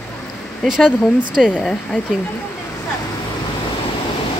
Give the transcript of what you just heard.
ये शायद home stay है I think.